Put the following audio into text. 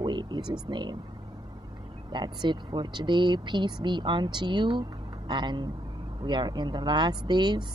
Is his name. That's it for today. Peace be unto you. And we are in the last days.